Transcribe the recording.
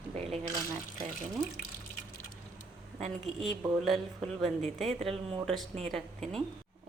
ಬೇಳೆಗಳನ್ನು ಹಾಕ್ತಾಯಿದ್ದೀನಿ. ನನಗೆ ಈ ಬೌಲಲ್ಲಿ ಫುಲ್ ಬಂದಿದೆ. ಇದರಲ್ಲಿ ಮೂರಷ್ಟು ನೀರು ಹಾಕ್ತೀನಿ.